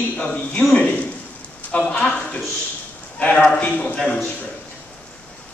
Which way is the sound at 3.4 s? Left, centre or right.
Left.